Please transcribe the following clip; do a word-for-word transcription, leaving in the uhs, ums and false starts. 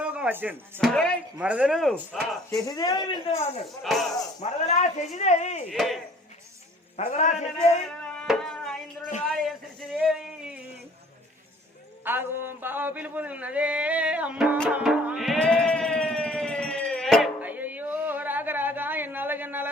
లోకం వచ్చిండు. మరదలు శశిదేవి పిలుస్తాం అన్నాడు. మరదలా శశిదేవి, మరదలా శశిదేవి. ఇంద్రుడు వాడి శశిదేవి ఆగో బావ పిలుపుతున్నదే అమ్మా. అయ్యయ్యో రాగ రాగా ఎన్నాళ్ళ.